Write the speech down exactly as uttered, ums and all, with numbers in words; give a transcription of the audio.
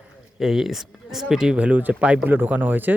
এই স্পিটি ভ্যালু যে পাইপগুলো ঢোকানো হয়েছে।